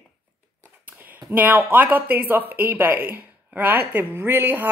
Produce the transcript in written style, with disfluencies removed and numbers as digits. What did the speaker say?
Now, I got these off eBay, right? They're really